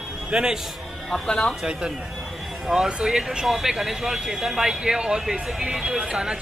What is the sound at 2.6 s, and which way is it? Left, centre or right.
Speech, centre.